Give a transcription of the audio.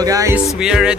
Guys, we are ready.